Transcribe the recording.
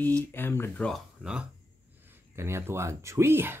PM na draw, no? Kaniya to ang 3.